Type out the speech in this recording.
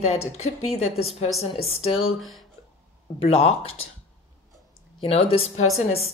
That it could be that this person is still blocked. You know, this person is